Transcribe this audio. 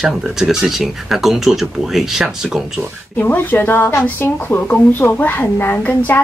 的这个事情，那工作就不会像是工作。你们会觉得这样辛苦的工作会很难跟家。